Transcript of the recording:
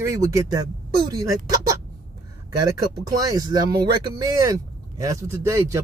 Will get that booty like pop pop. Got a couple clients that I'm gonna recommend. As for today, jump.